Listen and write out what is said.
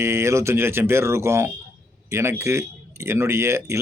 75 லட்சம் பேர் இருக்கோம். எனக்கு என்னுடைய.